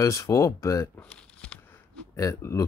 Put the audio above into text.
Goes for, but it looks.